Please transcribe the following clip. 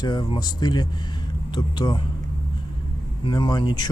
В мастилі, тобто нема нічого.